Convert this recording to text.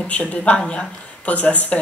Przebywania poza sferą.